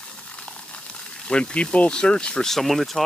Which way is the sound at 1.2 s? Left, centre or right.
Left.